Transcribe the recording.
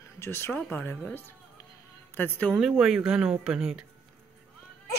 Just rub, Արևս։ That's the only way you can open it.